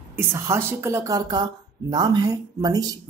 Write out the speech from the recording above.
इस हास्य कलाकार का नाम है मनीष।